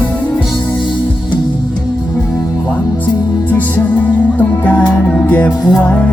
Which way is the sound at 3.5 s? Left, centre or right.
Left.